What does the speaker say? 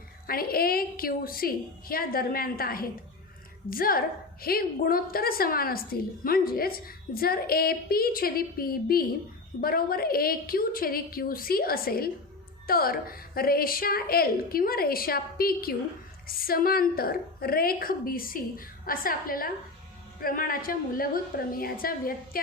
आणि AQC ह्या दरम्यानता आहेत. जर हे गुणोत्तर समान असतील, म्हणजेच जर AP छेदी PB बरोबर AQ छेदी QC असेल, तर रेषा एल किंवा रेषा PQ समांतर रेख BC असं आपल्याला प्रमाणाच्या मूलभूत प्रमेयाचा व्यत्यास.